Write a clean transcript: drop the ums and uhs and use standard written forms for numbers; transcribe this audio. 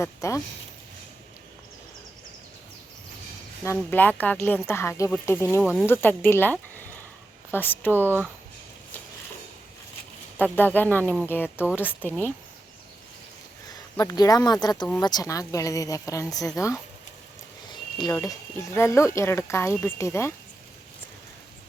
ನಾನು ಬ್ಲ್ಯಾಕ್ ಆಗಲಿ ಅಂತ ಹಾಗೆ ಬಿಟ್ಟಿದ್ದೀನಿ, ಒಂದು ತೆಗ್ದಿಲ್ಲ. ಫಸ್ಟು ತೆಗ್ದಾಗ ನಾನು ನಿಮಗೆ ತೋರಿಸ್ತೀನಿ. ಬಟ್ ಗಿಡ ಮಾತ್ರ ತುಂಬ ಚೆನ್ನಾಗಿ ಬೆಳೆದಿದೆ ಫ್ರೆಂಡ್ಸ್ ಇದು. ಇಲ್ಲಿ ನೋಡಿ, ಇದರಲ್ಲೂ ಎರಡು ಕಾಯಿ ಬಿಟ್ಟಿದೆ.